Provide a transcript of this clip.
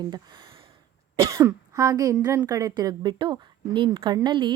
ಹಾಗೆ ಇಂದ್ರನ ಕಡೆ ತಿರುಗ್ಬಿಟ್ಟು, ನಿನ್ನ ಕಣ್ಣಲ್ಲಿ.